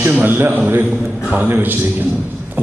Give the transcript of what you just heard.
ലക്ഷ്യമല്ല അവരെ പറഞ്ഞു വച്ചിരിക്കുന്നത്.